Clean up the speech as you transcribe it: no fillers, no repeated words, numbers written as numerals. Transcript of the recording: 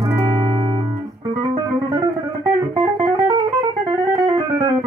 (no speech)